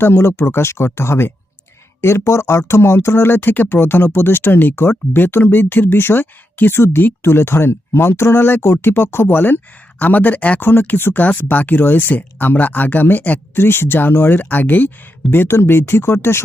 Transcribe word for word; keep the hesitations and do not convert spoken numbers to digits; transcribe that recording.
বাধ্যতামূলক প্রকাশ করতে হবে। এরপর অর্থ মন্ত্রণালয় থেকে প্রধান উপদেষ্টার নিকট বেতন বৃদ্ধির বিষয়ে কিছু দিক তুলে ধরেন। মন্ত্রণালয় কর্তৃপক্ষ বলেন, আমাদের এখনও কিছু কাজ বাকি রয়েছে। আমরা আগামী একত্রিশ জানুয়ারির আগেই বেতন বৃদ্ধি করতে।